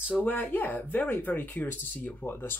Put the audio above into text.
So yeah, very, very curious to see what this